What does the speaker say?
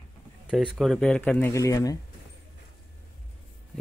तो इसको रिपेयर करने के लिए हमें।